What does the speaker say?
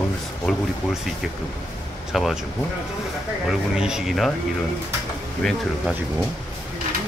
얼굴이 보일 수 있게끔 잡아주고 얼굴 인식이나 이런 이벤트를 가지고.